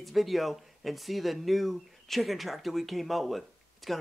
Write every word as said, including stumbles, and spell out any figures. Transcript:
Video and see the new chicken tractor we came out with. It's gonna